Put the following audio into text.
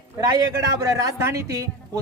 रायगडा राजधानी ती।